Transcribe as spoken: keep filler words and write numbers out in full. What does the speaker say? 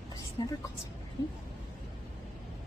But he never calls me.